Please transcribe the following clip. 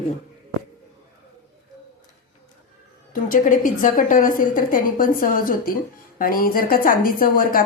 तुमच्याकडे pizza cutter असेल तर त्यांनी पण सहज होतील आणि जर का चांदीचं वर्क.